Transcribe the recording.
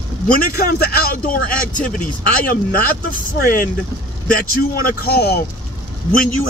When it comes to outdoor activities, I am not the friend that you want to call when you